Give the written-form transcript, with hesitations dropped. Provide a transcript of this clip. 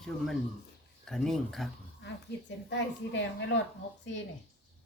ซุมมันคะนิ่งคัก เอาขีดเส้นใต้สีแดงไว้รถ64นี่